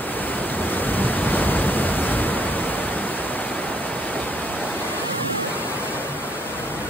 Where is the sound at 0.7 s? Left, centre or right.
Left.